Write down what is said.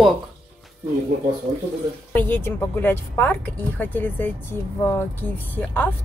Нет, мы по асфальту гулять. Мы едем погулять в парк и хотели зайти в KFC Авто.